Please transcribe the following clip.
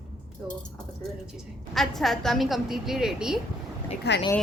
তো আপাতত নিচে যাই। আচ্ছা, তো আমি কমপ্লিটলি রেডি। এখানে।